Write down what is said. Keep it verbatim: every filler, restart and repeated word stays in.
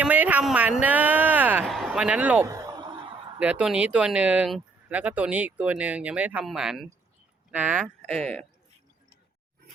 ยังไม่ได้ทำหมันเนอะ วันนั้นหลบ เหลือตัวนี้ตัวหนึ่งแล้วก็ตัวนี้อีกตัวหนึ่งยังไม่ได้ทำหมัน นะ เออ